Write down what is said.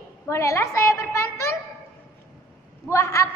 Bolehlah saya berpantun? Buah